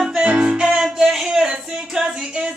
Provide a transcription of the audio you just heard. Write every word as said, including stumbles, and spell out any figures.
And they're here to sing 'cause he is.